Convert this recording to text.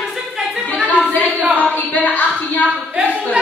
Je suis chrétien Je kan denken van, ik ben een 18-jarige christen.